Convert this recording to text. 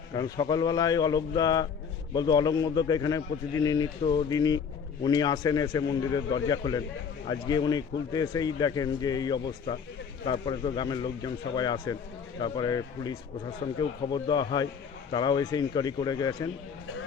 কারণ সকালবেলায় অলোকদা বলতো, অলোক মোদক এখানে প্রতিদিনই নিত্যদিনই উনি আসেন, এসে মন্দিরের দরজা খোলেন। আজকে উনি খুলতে এসেই দেখেন যে এই অবস্থা। তারপরে তো গ্রামের লোকজন সবাই আসেন, তারপরে পুলিশ প্রশাসনকেও খবর দেওয়া হয়, তারাও এসে ইনকোয়ারি করে গেছেন।